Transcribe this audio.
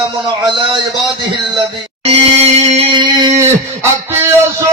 আলা ইবাদিহিল্লাযী আত্মীয়।